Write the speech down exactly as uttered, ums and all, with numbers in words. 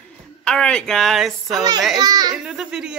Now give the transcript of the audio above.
All right, guys, so that is the end of the video.